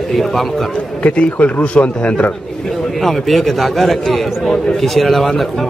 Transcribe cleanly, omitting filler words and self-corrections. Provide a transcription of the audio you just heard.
Y lo pagamos caro. ¿Qué te dijo el ruso antes de entrar? No, me pidió que atacara, que hiciera la banda como